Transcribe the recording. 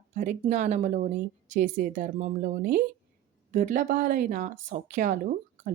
పరిజ్ఞానములోని, చేసే ధర్మంలోని దుర్లభాలైన సౌఖ్యాలు.